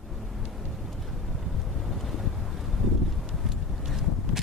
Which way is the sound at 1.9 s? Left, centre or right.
Centre.